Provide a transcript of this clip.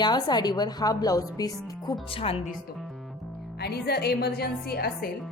या साडीवर हा ब्लाऊज पीस खूप छान दिसतो. आणि जर एमर्जन्सी असेल.